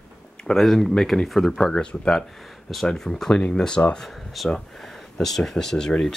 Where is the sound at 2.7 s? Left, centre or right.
Centre.